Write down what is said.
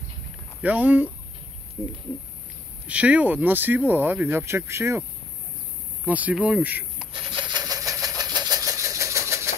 Ya onun şeyi o, nasibi o abi. Yapacak bir şey yok. Nasibi oymuş.